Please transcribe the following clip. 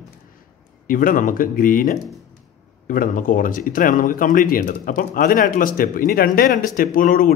ഇവിടെ നമുക്ക് ഗ്രീന്, ഇവിടെ നമുക്ക് ഓറഞ്ച്. ഇത്രയാണ് നമുക്ക് കംപ്ലീറ്റ് ചെയ്യേണ്ടത്. അപ്പം അതിനായിട്ടുള്ള സ്റ്റെപ്പ് ഇനി രണ്ടേ രണ്ട് സ്റ്റെപ്പുകളോട് കൂടി.